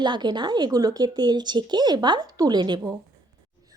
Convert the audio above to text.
লাগে না। এগুলোকে তেল ছেঁকে এবার তুলে নেব।